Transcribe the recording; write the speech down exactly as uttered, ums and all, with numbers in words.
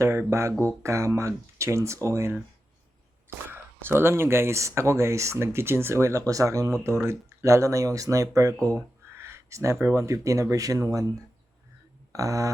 Bago ka mag-change oil. So alam nyo guys, ako guys, nag-change oil ako sa aking motor, lalo na yung sniper ko, Sniper one fifty na version one. Ah,